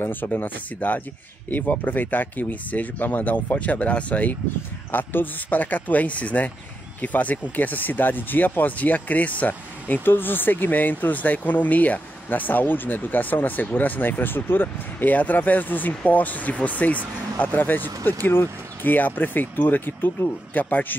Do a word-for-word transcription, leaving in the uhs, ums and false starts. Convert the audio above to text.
Falando sobre a nossa cidade, e vou aproveitar aqui o ensejo para mandar um forte abraço aí a todos os paracatuenses, né, que fazem com que essa cidade dia após dia cresça em todos os segmentos da economia, na saúde, na educação, na segurança, na infraestrutura, e é através dos impostos de vocês, através de tudo aquilo que a prefeitura, que tudo que a parte